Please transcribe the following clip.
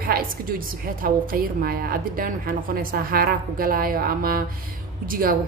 Waxaa iska joojisa waxay tahay wuu qayirmayaa. Adi dhan waxaa noqonaysaa haaraa ku galaayo ama wejigaaga.